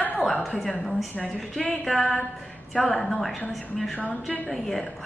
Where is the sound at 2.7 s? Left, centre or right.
Centre.